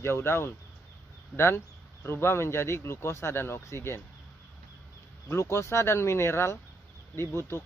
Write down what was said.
Hijau daun dan rubah menjadi glukosa dan oksigen. Glukosa dan mineral dibutuhkan.